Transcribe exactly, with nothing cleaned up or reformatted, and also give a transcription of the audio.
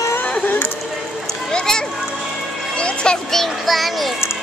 Do, do something funny.